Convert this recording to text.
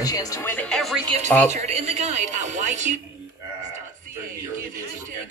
Chance to win every gift featured in the guide at YQ. During the early days of the